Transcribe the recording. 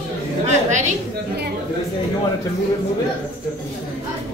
All right, ready? Yeah. Did I say he wanted to move it, move it?